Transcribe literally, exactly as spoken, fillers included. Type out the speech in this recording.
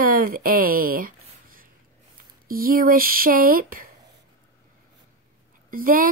Of a U-ish shape. Then